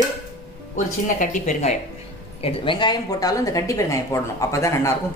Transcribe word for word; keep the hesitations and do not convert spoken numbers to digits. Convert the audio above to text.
ஒரு சின்ன கட்டி பெருங்காயம் எடுத்து, வெங்காயம் போட்டாலும் இந்த கட்டி பெருங்காயம் போடணும், அப்போ தான் நல்லாயிருக்கும்.